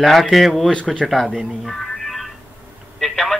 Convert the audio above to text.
मिला के वो इसको चटा देनी है। चम्मच।